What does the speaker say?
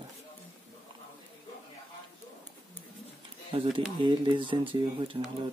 আৰু যদি a less than 0 হয়, তেনেহ'লে।